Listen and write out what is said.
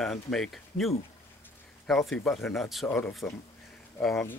And make new healthy butternuts out of them.